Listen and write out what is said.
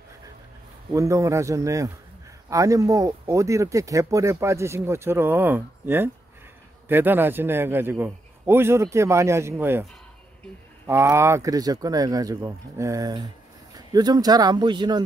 운동을 하셨네요. 아니 뭐 어디 이렇게 갯벌에 빠지신 것처럼, 예? 대단하시네 해가지고 어디서 이렇게 많이 하신 거예요? 아, 그러셨구나 해가지고. 예. 요즘 잘 안 보이시는.